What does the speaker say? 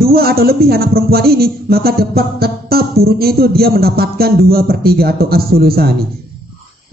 Dua atau lebih anak perempuan ini, maka tetap furudnya itu dia mendapatkan 2/3 atau as-sulusani.